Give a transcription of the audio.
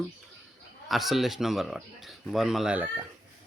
48 নম্বর word, Banamala এলাকা।